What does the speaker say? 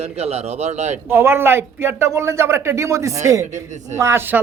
Colour over light. Over light. পিয়ারটা বললেন যে আবার একটা ডিমও দিচ্ছে। একটা ডিম দিচ্ছে। মাশাআল্লাহ।